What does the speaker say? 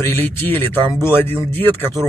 Прилетели, там был один дед, которому